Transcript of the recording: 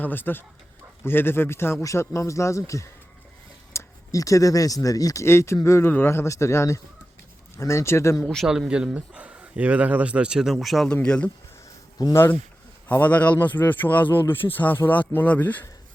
Arkadaşlar, bu hedefe bir tane kuş atmamız lazım ki ilk hedefe insinler. İlk eğitim böyle olur arkadaşlar. Yani hemen içeriden bir kuş alayım gelin ben. Evet arkadaşlar, içeriden kuş aldım geldim. Bunların havada kalma süreleri çok az olduğu için sağa sola atma olabilir.